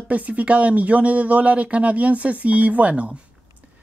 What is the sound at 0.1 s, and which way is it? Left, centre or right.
Speech, right.